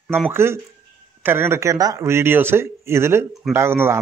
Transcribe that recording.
നമുക്ക് തിരഞ്ഞെടുക്കേണ്ട വീഡിയോസ് ഇതിൽ ഉണ്ടാകുന്നതാണ്.